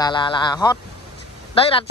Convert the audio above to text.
Là hot. Đây đặt.